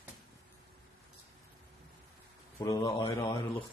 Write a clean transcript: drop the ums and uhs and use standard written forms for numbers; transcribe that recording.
Burada da ayrı-ayrılıqda.